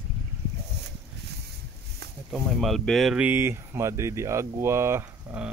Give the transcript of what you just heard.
Ito may mulberry, Madre de Agua,